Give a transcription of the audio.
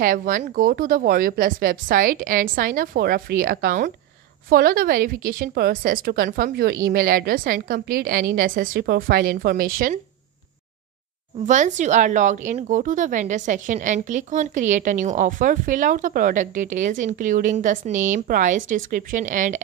Have one, go to the WarriorPlus website and sign up for a free account. Follow the verification process to confirm your email address and complete any necessary profile information. Once you are logged in, go to the vendor section and click on create a new offer. Fill out the product details including the name, price, description and